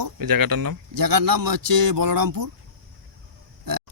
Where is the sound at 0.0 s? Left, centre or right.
Right.